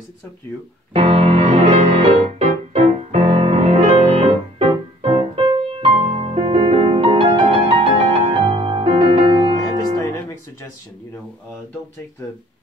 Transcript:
It's up to you. I have this dynamic suggestion, you know, don't take the